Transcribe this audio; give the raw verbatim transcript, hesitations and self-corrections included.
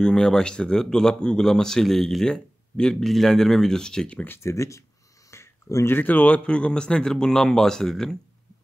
Duymaya başladığı dolap uygulaması ile ilgili bir bilgilendirme videosu çekmek istedik. Öncelikle dolap uygulaması nedir? Bundan bahsedelim.